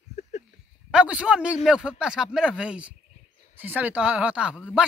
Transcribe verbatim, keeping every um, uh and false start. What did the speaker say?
Aí eu conheci um amigo meu que foi pescar a primeira vez. Sem saber, já tava.